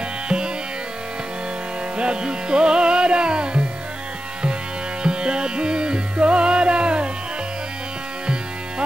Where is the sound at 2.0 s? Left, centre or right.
Right.